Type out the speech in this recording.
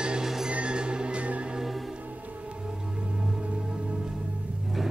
(no speech)